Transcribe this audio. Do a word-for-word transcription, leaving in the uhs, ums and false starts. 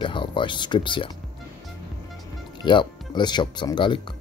Have our strips here. Yep, let's chop some garlic.